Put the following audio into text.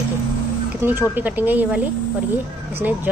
कितनी छोटी कटिंग है ये वाली, और ये इसने।